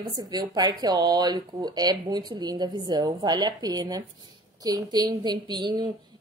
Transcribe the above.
Você vê o parque eólico, é muito linda a visão, vale a pena. Quem tem um tempinho.